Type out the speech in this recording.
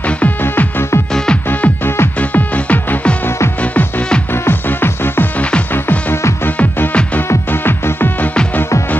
(no speech)